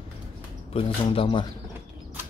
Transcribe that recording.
Depois nós vamos dar uma